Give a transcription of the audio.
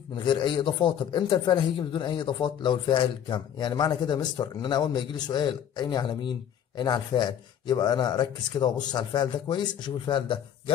من غير اي إضافات. طب إمتى الفعل هيجي بدون اي إضافات؟ لو الفاعل جمع. يعني معنى كده يا مستر ان أنا أول ما يجي لي سؤال عيني على مين؟ عيني على الفاعل. يبقى أنا أركز كده وابص على الفاعل ده كويس، أشوف الفاعل ده.